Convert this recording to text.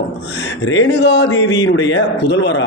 ரேணுகாதேவியினுடைய புதல்வரான.